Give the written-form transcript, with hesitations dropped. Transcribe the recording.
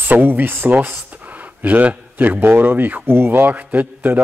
Souvislost, že těch Bohrových úvah teď teda.